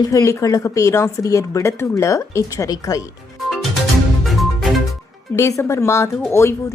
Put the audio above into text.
பல்கலைக்கழக பேராசிரியர் விடுத்துள்ள எச்சரிக்கை. டிசம்பர் மாத ஓய்வூதிய.